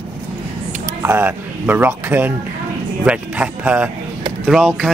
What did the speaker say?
Moroccan, red pepper. They're all kind.